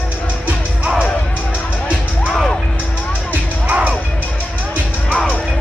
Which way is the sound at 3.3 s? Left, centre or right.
Right.